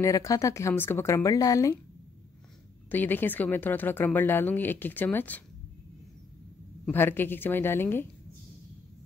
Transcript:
मैंने रखा था कि हम उसके ऊपर क्रम्बल डाल लें। तो ये देखिए, इसके ऊपर मैं थोड़ा थोड़ा क्रम्बल डालूंगी, एक एक चम्मच भर के एक एक चम्मच डालेंगे।